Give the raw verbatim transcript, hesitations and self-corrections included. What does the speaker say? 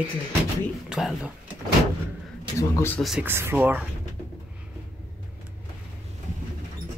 Eight, nine, three, twelve. This one goes to the sixth floor.